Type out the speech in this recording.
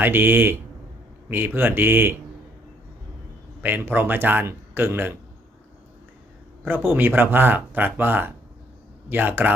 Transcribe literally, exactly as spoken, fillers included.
ายดี มีเพื่อนดี เป็นพรหมจรรย์กึ่งหนึ่ง พระผู้มีพระภาคตรัสว่า อย่ากล่าว